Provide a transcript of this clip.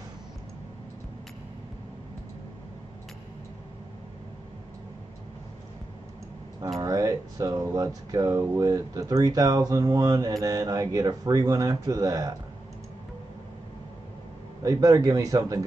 Alright, so let's go with the 3,000 one, and then I get a free one after that. They better give me something